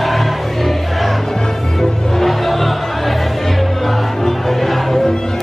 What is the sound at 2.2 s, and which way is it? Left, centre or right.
Music, centre.